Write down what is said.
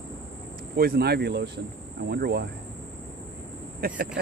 Poison ivy lotion. I wonder why.